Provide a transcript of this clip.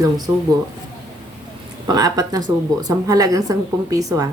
Tatlong subo. Pang-apat na subo. Sa halagang 10 piso ah.